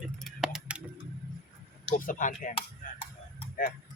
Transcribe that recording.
กบสะพานแพง